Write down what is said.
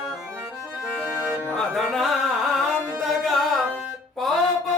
మదనాంతగా పాప.